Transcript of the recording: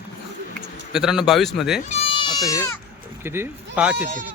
मित्रांनो, 22मध्ये आता हे किती? पाच येतील.